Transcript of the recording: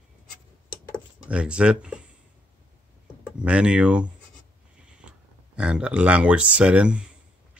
Exit, menu, and language setting.